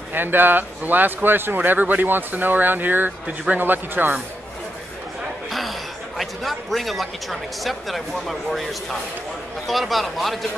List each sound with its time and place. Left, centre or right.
0.1 s speech: right
5.5 s a man's voice: centre
9.7 s a man's voice: centre